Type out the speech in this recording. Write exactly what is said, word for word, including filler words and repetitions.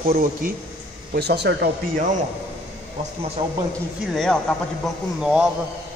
Coroa aqui. Foi só acertar o peão, ó. Posso te mostrar o banquinho filé, ó, capa de banco nova.